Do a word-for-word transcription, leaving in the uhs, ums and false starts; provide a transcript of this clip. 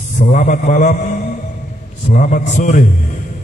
Selamat malam, selamat sore.